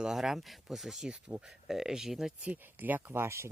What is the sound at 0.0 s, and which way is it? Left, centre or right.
Speech, centre.